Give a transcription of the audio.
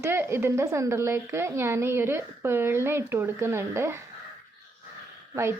ഇതിന്റെ സെൻറ്ററിലേക്ക് ഞാൻ ഈ ഒരു പേളിനെ ഇട്ട് കൊടുക്കുന്നുണ്ട്. വൈറ്റ്.